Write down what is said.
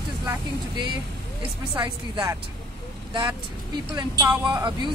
Is lacking today is precisely that, that people in power abuse.